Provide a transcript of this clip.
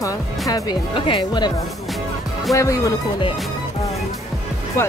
Caribbean. Okay, whatever. Whatever you want to call it. But